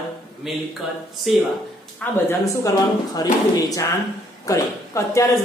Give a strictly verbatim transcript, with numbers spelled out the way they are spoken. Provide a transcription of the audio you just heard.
મિલકત, સેવા, આ બધાનું શું કરવાનું? ખરીદ વેચાણ કરી. અત્યારે જ.